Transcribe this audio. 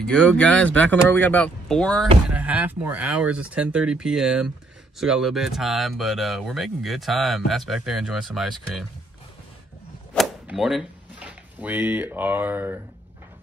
Go guys, back on the road. We got about 4.5 more hours. It's 10:30 p.m. So we got a little bit of time, but we're making good time. Matt's back there enjoying some ice cream. Morning. We are